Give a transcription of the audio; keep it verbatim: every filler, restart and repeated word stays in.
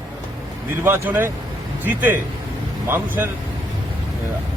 নির্বাচনে জিতে মানুষের।